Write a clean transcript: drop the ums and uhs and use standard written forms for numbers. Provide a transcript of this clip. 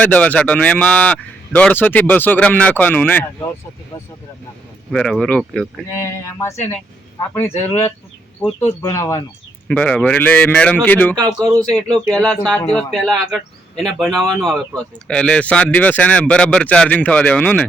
દવા છાંટવાનું એમાં 150થી 200 ગ્રામ નાખવાનું ને? 150થી 200 ગ્રામ નાખવાનું. બરાબર, ઓકે ઓકે. અને એમાં છે ને આપણી જરૂરિયાત પૂરતું જ બનાવવાનું. બરાબર, એટલે મેડમ કીધું. છંટકાવ કરવું છે એટલો પહેલા 7 દિવસ પહેલા આગળ એને બનાવવાનું આવે પ્રોસેસ. એટલે 7 દિવસ એને બરાબર ચાર્જિંગ થવા દેવાનું ને?